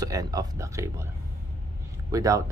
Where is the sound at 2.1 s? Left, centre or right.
Centre.